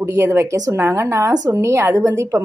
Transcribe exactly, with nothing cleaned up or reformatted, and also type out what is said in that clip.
கூடியது வைக்க சொன்னாங்க. நான் சொன்னி அது வந்து இப்போ.